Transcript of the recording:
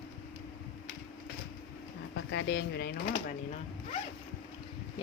ปากกาแดงอยู่ไหนเนาะแบบนี้เนาะ